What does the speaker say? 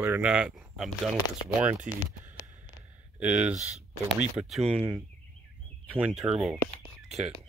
Whether or not I'm done with this warranty is the Ripatoon twin turbo kit.